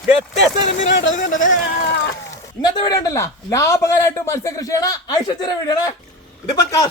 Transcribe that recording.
വ്യത്യസ്ത മീനാണ് ഇത് കണ്ടത്. ഇന്നത്തെ വീഡിയോ ഉണ്ടല്ലോ, ലാഭകരമായിട്ട് മത്സ്യകൃഷിയാണ് ഐഷച്ചിര വീഡിയോ. ഇതിപ്പോ.